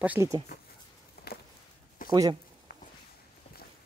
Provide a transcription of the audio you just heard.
Пошлите. Кузя.